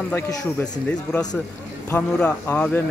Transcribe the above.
Şubesindeyiz. Burası Panora AVM.